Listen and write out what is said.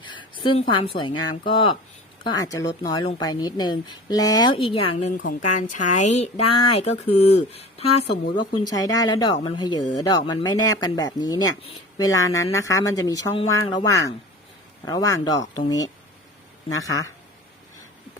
ซึ่งความสวยงามก็อาจจะลดน้อยลงไปนิดนึง แล้วอีกอย่างหนึ่งของการใช้ได้ก็คือ ถ้าสมมุติว่าคุณใช้ได้แล้วดอกมันเพเยอดอกมันไม่แนบกันแบบนี้เนี่ย เวลานั้นนะคะ มันจะมีช่องว่างระหว่างดอกตรงนี้ นะคะ